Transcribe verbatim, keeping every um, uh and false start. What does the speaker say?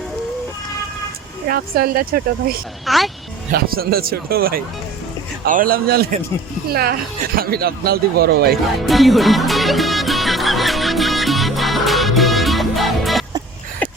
Rafsan the ছোট ভাই। Rafsan the ছোট ভাই। আমার নাম জানেন? না। আমি রাফনালদি বড় ভাই।